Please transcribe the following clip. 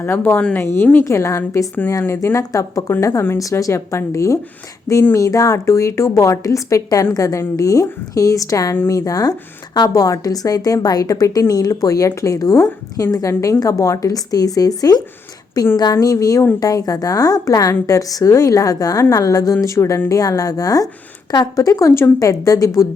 బాగున్నాయి. మీకు ఎలా అనిపిస్తుంది అనేది నాకు తప్పకుండా కమెంట్స్లో చెప్పండి. దీని మీద అటు ఇటు బాటిల్స్ పెట్టాను కదండి ఈ స్టాండ్ మీద. ఆ బాటిల్స్ అయితే బయట పెట్టి నీళ్లు పోయట్లేదు, ఎందుకంటే ఇంకా బాటిల్స్ తీసేసి పింగాణివి ఉంటాయి కదా ప్లాంటర్స్, ఇలాగా నల్లది ఉంది చూడండి అలాగా, కాకపోతే కొంచెం పెద్దది.